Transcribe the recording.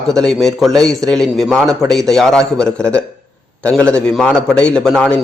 தாக்குதலை மேற்கொள்ள இஸ்ரேலின் விமானப்படை தயாராகி வருகிறது. தங்களது விமானப்படை லெபனானின்